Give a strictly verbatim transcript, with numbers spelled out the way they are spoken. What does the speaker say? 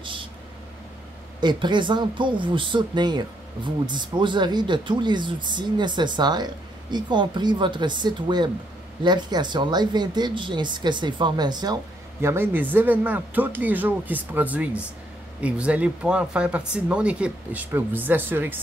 Est présente pour vous soutenir. Vous disposerez de tous les outils nécessaires, y compris votre site web, l'application LifeVantage ainsi que ses formations. Il y a même des événements tous les jours qui se produisent. Et vous allez pouvoir faire partie de mon équipe. Et je peux vous assurer que